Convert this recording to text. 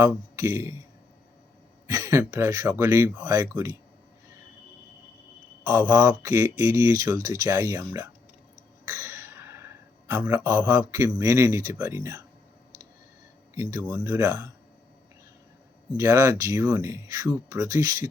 অভাবকে প্রায় সকলেই ভয় করি, অভাবকে এড়িয়ে চলতে চাই আমরা। আমরা অভাবকে মেনে নিতে পারি না। কিন্তু বন্ধুরা, যারা জীবনে সুপ্রতিষ্ঠিত।